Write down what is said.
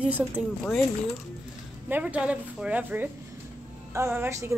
Do something brand new. Never done it before ever. I'm actually gonna